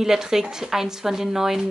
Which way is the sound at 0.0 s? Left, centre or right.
Centre.